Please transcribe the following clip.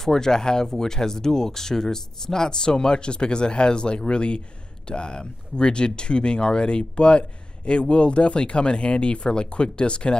Forge I have, which has the dual extruders, it's not so much just because it has like really rigid tubing already, but it will definitely come in handy for like quick disconnect.